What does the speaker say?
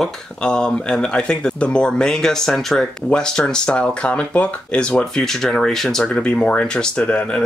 And I think that the more manga-centric, Western-style comic book is what future generations are going to be more interested in. And